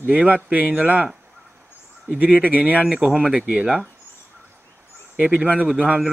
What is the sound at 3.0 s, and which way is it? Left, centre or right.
Speech, centre.